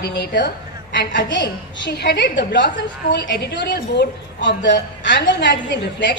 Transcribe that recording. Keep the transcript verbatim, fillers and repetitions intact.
Coordinator, and again she headed the Blossom School editorial board of the annual magazine Reflection.